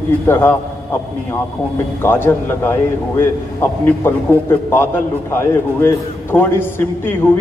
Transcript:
की तरह अपनी आंखों में काजल लगाए हुए, अपनी पलकों पे बादल उठाए हुए, थोड़ी सिमटी हुई।